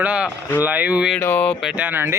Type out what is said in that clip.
కూడా live video పెట్టానండి.